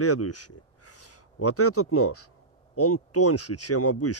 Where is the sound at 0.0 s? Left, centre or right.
Left.